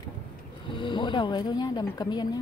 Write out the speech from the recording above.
Mỗi đầu đấy thôi nhá, đầm cầm yên nhá.